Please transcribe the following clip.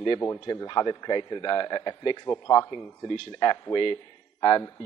Level in terms of how they've created a flexible parking solution app where